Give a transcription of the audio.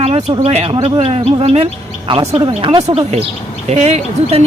আমার ছোট ভাই, আমার মোজাম্মেল, আমার ছোট ভাই এ জুতা।